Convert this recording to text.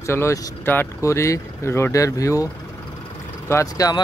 চলো স্টার্ট করি রোডের ভিউ। তো আজকে আমার